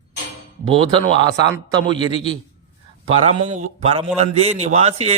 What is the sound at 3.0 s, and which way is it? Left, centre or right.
A man's voice, centre.